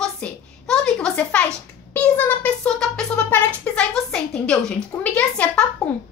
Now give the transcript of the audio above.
Você. Sabe o que você faz? Pisa na pessoa que a pessoa vai parar de pisar em você, entendeu, gente? Comigo é assim, é papum.